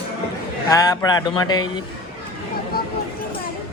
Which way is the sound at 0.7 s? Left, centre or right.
Centre.